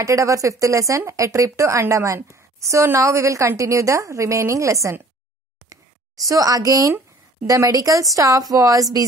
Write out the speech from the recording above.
Started our fifth lesson, A Trip to Andaman. So now we will continue the remaining lesson. So again, the medical staff was busy.